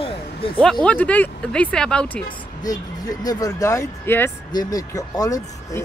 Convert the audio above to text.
What do they say about it? They never died. Yes. They make olive.